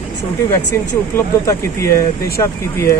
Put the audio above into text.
शेवटी व्हॅक्सिनची उपलब्धता किती आहे, देशात किती आहे.